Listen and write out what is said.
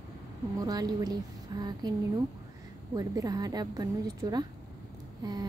Moraalii waliif haa kenninu, wal bira haa dhaabbannu jechuudha.